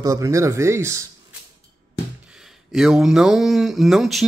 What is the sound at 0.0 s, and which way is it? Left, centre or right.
Speech, centre.